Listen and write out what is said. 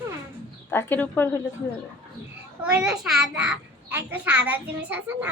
তাকের উপর হইলো কিভাবে? ওই যে সাদা একটা সাদা জিনিস আছে না।